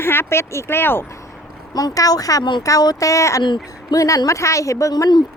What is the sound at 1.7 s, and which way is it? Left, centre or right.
Speech, left.